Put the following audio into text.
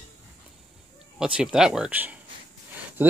Let's see if that works. So